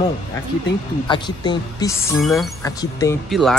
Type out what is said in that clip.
Bom, aqui tem tudo. Aqui tem piscina, aqui tem pilates.